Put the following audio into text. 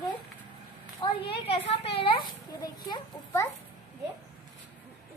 और ये एक ऐसा पेड़ है, ये देखिए ऊपर, ये।